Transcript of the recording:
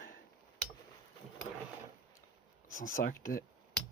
Som sagt, det